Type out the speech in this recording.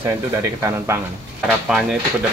Itu dari ketahanan pangan. Harapannya itu ke